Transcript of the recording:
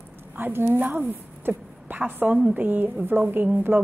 I'd love to pass on the vlogging blog.